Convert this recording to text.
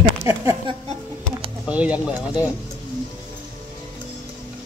เฟอยังเหลือมาเด้อ.